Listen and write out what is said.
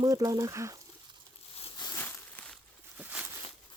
มืดแล้วนะคะ